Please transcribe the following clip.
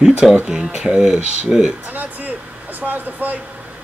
He talking cash shit. And that's it. As far as the fight,